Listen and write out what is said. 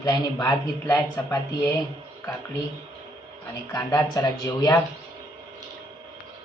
आणि भात घेतलाय, चपाती आहे, काकडी आणि कांदा. चला जेवूया.